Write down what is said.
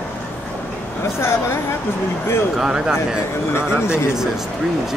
That's how that happens when you build. God, I got here. God, I've been here since 3.